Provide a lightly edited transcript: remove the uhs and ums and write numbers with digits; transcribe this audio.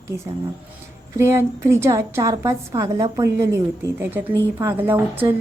सांगा. फ्रिजात 4-5 फागला पडलेली होती, त्याच्यातली ही फागला उचलली.